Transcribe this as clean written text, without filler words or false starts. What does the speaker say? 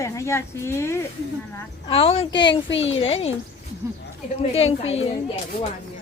บ่งให้ย่าชี้น่ารัก เอากางเกงฟรีเลยนี่ กางเกงฟรี แจกเมื่อวานไง